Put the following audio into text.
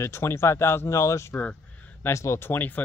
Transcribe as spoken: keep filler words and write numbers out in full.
twenty-five thousand dollars for a nice little twenty foot.